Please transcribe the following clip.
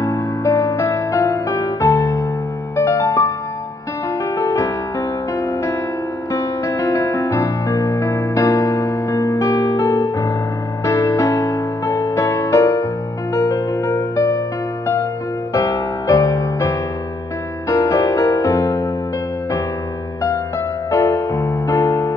(no speech)